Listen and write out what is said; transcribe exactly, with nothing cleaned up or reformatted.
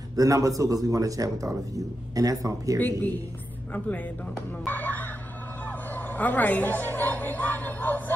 The number two, because we want to chat with all of you. And that's on period. Big B's. I'm playing, don't know. All right.